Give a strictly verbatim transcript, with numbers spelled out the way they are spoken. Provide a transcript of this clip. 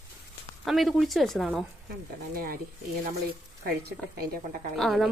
അമ്മ ഇത് കുഴിച്ചു വെച്ചതാണോ? തന്നെ അരി ഈ നമ്മൾ കഴിച്ചിട്ട് അതിന്റെ കൊണ്ട ആ. കളയും.